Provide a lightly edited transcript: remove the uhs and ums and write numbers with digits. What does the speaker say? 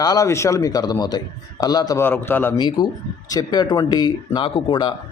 చాలా విషయాలు మీకు అర్థమవుతాయి. అల్లా తబారక్ తాలా మీకు చెప్పేటువంటి నాకు కూడా.